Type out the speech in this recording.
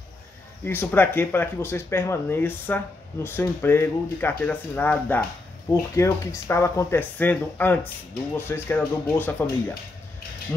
Isso para quê? Para que vocês permaneçam no seu emprego de carteira assinada. Porque o que estava acontecendo antes do vocês que era do Bolsa Família?